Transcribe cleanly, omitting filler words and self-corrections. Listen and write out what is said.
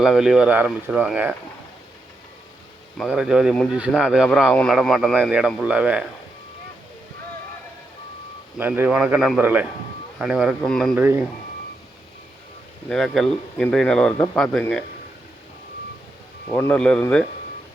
எல்லாம் வெளியே வர ஆரம்பிச்சிருவாங்க. மகர ஜோதி முடிஞ்சிச்சுன்னா அதுக்கப்புறம் அவங்க நடமாட்டம் தான் இந்த இடம் ஃபுல்லாகவே. நன்றி, வணக்கம் நண்பர்களே, அனைவருக்கும் நன்றி. நிலக்கல் இன்றைய நிலவரத்தை பார்த்துங்க. 1லேருந்து.